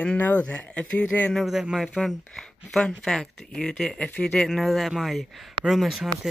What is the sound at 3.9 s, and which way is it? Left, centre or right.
Speech, left.